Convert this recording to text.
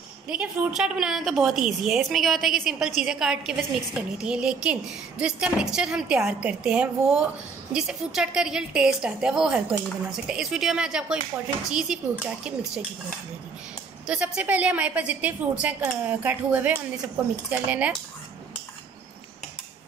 देखिए, फ्रूट चाट बनाना तो बहुत ईजी है। इसमें क्या होता है कि सिंपल चीज़ें काट के बस मिक्स करनी होती है, लेकिन जो इसका मिक्सचर हम तैयार करते हैं वो जिससे फ्रूट चाट का रियल टेस्ट आता है वो हर कोई नहीं बना सकता। इस वीडियो में आज आपको इंपॉर्टेंट चीज़ ही फ्रूट चाट के मिक्सचर की पता चलेगी। तो सबसे पहले हमारे पास जितने फ्रूट्स हैं कट हुए हुए, हमने सबको मिक्स कर लेना है।